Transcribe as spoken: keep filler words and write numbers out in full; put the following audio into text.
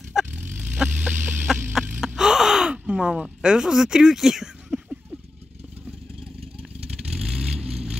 Мама, это что за трюки?